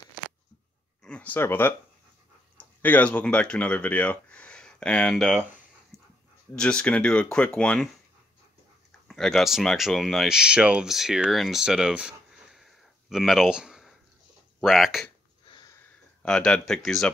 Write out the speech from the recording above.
Sorry about that. Hey guys, welcome back to another video. And just gonna do a quick one. I got some actual nice shelves here instead of the metal rack. Dad picked these up.